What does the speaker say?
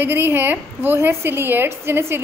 Category है वो है सिलिएट्स, जिन्हें।